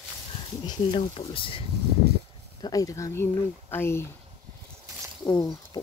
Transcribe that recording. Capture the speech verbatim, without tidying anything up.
Hilaw po. Ito ay daghang hinog ay. Oh.